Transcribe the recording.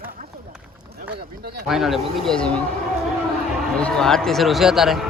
Finally પૂગી જાય છે. અમે આરતી શરૂ છે અત્યારે.